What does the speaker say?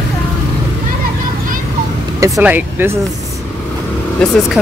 It's like this is